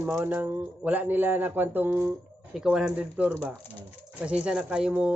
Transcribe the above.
Mao nang wala nila na kwantong ika 100 floor ba. Pasensya na kayo mo.